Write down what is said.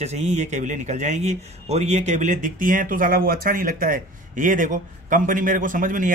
से ही ये केबलें निकल जाएंगी। और ये केबलें दिखती हैं तो साला वो अच्छा नहीं लगता है। ये देखो कंपनी मेरे को समझ में नहीं।